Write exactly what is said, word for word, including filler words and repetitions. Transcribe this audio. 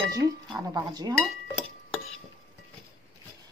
دي على بعضيها.